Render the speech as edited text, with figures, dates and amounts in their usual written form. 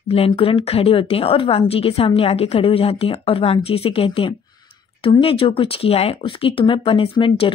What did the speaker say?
ग्लेनकुरन खड़े होते हैं और वांगजी के सामने आके खड़े हो जाते हैं और वांगजी से कहते हैं, तुमने जो कुछ किया है उसकी तुम्हें पनिशमेंट जरूर।